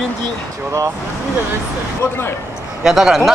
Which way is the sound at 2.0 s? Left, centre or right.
Left.